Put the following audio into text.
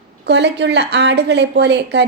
കൊലയ്ക്കുള്ള ആടുകളെപ്പോലെ.